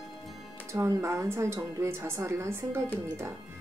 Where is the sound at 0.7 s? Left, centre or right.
Right.